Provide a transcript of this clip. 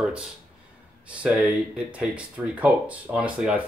Say it takes 3 coats. Honestly, I